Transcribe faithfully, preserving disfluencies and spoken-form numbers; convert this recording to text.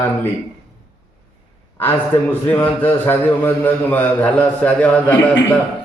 आणली. आज ते मुस्लिमांचं शादी झालं, शादी हॉल झाला असता.